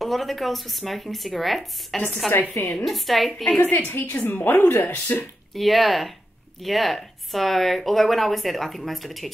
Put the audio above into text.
A lot of the girls were smoking cigarettes. And just to stay thin. To stay thin. And because their teachers modelled it. Yeah. Yeah. So, although when I was there, I think most of the teachers